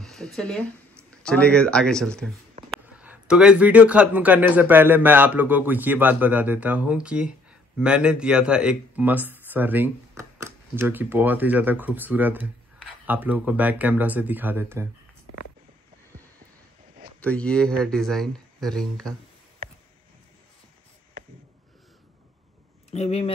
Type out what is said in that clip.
तो चलिए गाइस आगे चलते हैं। तो गाइस वीडियो ख़त्म करने से पहले मैं आप लोगों को ये बात बता देता हूँ कि मैंने दिया था एक मस्त सा रिंग जो कि बहुत ही ज़्यादा खूबसूरत है। आप लोगों को बैक कैमरा से दिखा देते हैं। तो ये है डिज़ाइन रिंग का। ये भी।